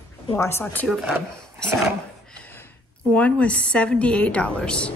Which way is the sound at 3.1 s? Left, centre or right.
Left.